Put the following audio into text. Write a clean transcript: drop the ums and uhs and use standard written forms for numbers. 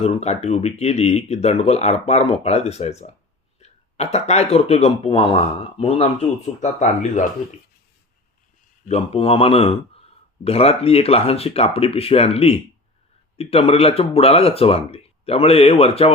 धरून काठी उभी केली की दंडगोल आरपार मोकळा दिसायचा. आता काय करतोय गंपू मामा म्हणून आमची उत्सुकता ताणली जात होती. गंपू मामानं घरातली एक लहानशी कापडी पिशवी आणली, ती टमरेलाच्या बुडाला गच्च बांधली. त्यामुळे वरच्या.